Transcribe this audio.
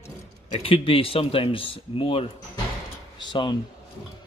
It could be sometimes more sound.